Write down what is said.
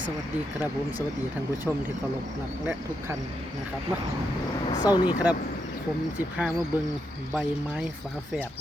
สวัสดีครับผมสวัสดีท่านผู้ชมที่เคารพรักและทุกท่านนะครับเนาะ เช้านี้ครับผมสิพามาเบิงใบไม้ฝาแฝด